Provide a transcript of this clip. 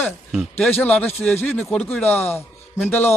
స్టేషన్లో అరెస్ట్ చేసి నీ కొడుకు ఇక్కడ మెంటల్.